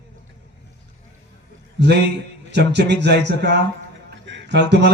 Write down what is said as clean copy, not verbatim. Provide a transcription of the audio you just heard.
लई चमचमीत जायचं का? काल तुम्हाला.